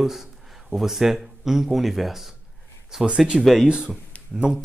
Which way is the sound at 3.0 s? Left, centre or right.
Right.